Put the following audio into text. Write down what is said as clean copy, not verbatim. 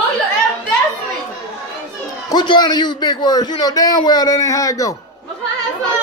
Quit trying to use big words. You know damn well that ain't how it go.